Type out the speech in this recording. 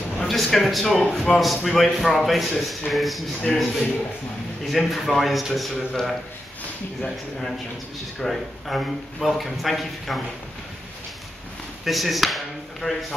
I'm just going to talk whilst we wait for our bassist, who is mysteriously, he's improvised a sort of his exit and entrance, which is great. Welcome, thank you for coming. This is a very exciting